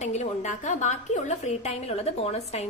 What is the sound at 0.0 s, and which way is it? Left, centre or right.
A woman's voice, left.